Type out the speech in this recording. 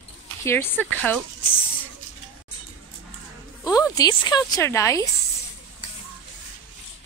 Here's the coats. Ooh, these coats are nice.